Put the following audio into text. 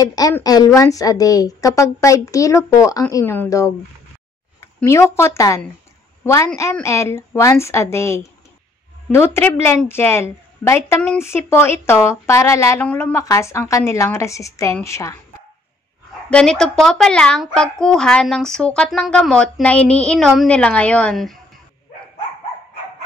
Ml once a day kapag 5 kilo po ang inyong dog. Mucotan, 1 ml once a day. NutriBlend Gel, vitamin C po ito para lalong lumakas ang kanilang resistensya. Ganito po pala ang pagkuha ng sukat ng gamot na iniinom nila ngayon.